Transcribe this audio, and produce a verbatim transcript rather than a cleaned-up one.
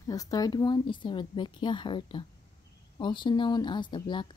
The third one is the Rudbeckia hirta, also known as the black